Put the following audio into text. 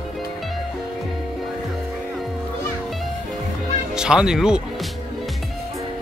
长颈鹿。